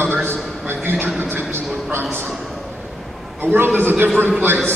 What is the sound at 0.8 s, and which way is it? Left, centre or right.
Speech, right.